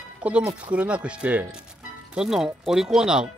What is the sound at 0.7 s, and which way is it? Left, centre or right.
Speech, centre.